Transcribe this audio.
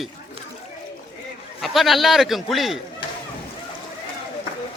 அப்ப நல்லா இருக்கும் குழி.